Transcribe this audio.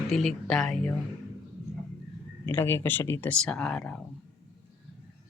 Dilig tayo. Nilagay ko siya dito sa araw.